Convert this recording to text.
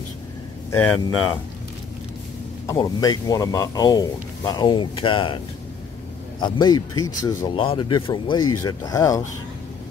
And I'm gonna make one of my own kind. I've made pizzas a lot of different ways at the house.